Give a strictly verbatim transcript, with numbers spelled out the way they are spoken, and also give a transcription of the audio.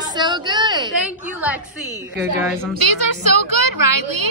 So good. Thank you, Lexi. Good guys, I'm sorry. These are so good, Riley.